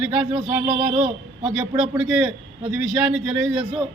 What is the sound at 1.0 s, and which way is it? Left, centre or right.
Speech, right.